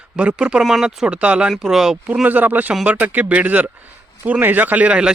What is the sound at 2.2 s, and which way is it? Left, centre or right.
Speech, right.